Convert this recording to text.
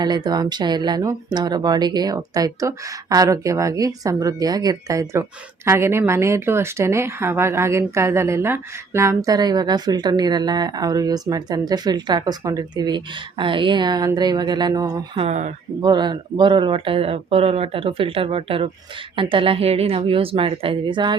ಹಳೆದು ಅಂಶ ಎಲ್ಲನೂ ಅವರ ಬಾಡಿಗೆ ಹೋಗ್ತಾಯಿತ್ತು. ಆರೋಗ್ಯವಾಗಿ ಸಮೃದ್ಧಿಯಾಗಿ ಇರ್ತಾಯಿದ್ರು. ಹಾಗೆಯೇ ಮನೆಯಲ್ಲೂ ಅಷ್ಟೇ, ಆವಾಗ ಆಗಿನ ಕಾಲದಲ್ಲೆಲ್ಲ ನಮ್ಮ ಥರ ಇವಾಗ ಫಿಲ್ಟರ್ ನೀರೆಲ್ಲ ಅವರು ಯೂಸ್ ಮಾಡ್ತಾರೆ. ಅಂದರೆ ಫಿಲ್ಟ್ರ್ ಹಾಕಿಸ್ಕೊಂಡಿರ್ತೀವಿ. ಅಂದರೆ ಇವಾಗೆಲ್ಲನೂ borewell water, filter water ಅಂತೆಲ್ಲ ಹೇಳಿ ನಾವು ಯೂಸ್ ಮಾಡ್ತಾಯಿದ್ದೀವಿ. ಸೊ.